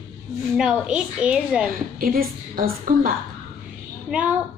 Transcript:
No, it isn't. It is a school bag. No,